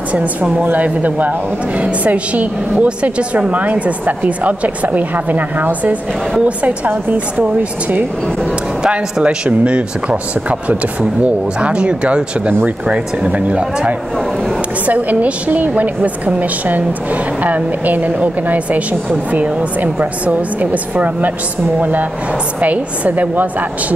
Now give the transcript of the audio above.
Patterns from all over the world. So she also just reminds us that these objects that we have in our houses also tell these stories too. That installation moves across a couple of different walls. How do you go to then recreate it in a venue like the Tate? So initially, when it was commissioned in an organisation called Wiels in Brussels, it was for a much smaller space. So there was actually